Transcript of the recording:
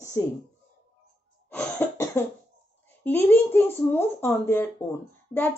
Same. Living things move on their own. That